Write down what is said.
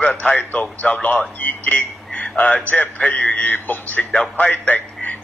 嘅態度就攞意見，即係譬如目前有規定。